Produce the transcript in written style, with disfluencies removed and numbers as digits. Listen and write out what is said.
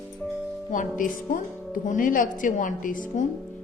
1 teaspoon, ধনে লাগছে 1 teaspoon.